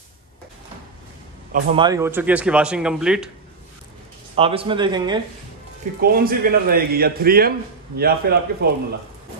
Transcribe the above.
अब हमारी हो चुकी है इसकी वॉशिंग कंप्लीट। आप इसमें देखेंगे कि कौन सी विनर रहेगी, या 3M या फिर आपकी फॉर्मूला।